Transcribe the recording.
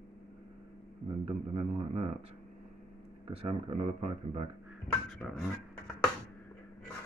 And then dump them in like that, because I haven't got another piping bag. Looks about right.